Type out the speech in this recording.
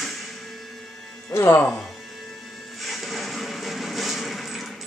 Oh.